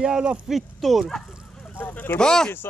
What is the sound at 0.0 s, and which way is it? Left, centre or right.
Speech, centre.